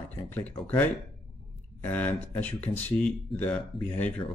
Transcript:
I can click OK, and as you can see, the behavior of